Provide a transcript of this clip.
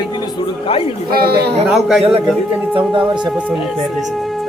सोडून काय? नाव काय? त्याला कमीत कमी 14 वर्षापासून पेरले.